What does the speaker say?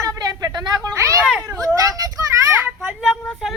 ఏం పెట్టనా కొడుకు? పల్లెంలో.